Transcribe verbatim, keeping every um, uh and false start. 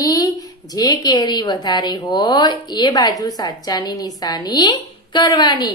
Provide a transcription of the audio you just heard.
જે કેરી વધારે હોય એ બાજુ સાચાની નિશાની કરવાની.